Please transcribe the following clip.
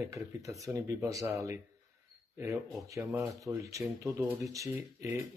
Crepitazioni bibasali. Ho chiamato il 112 e